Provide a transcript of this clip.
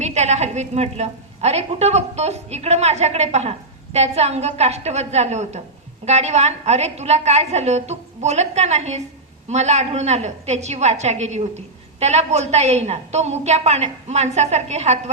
मी त्याला हलवीत म्हटलं, अरे कुठं बघतोस, इकडं माझ्याकडे पहा. त्याचं अंग काष्टवत झालं होतं. गाडीवान, अरे तुला काय झालं, तू बोलत का नाहीस? मला आढळून आलं त्याची वाचा गेली होती. त्याला बोलता येईना. तो मुक्या पाण्या माणसासारखे हात.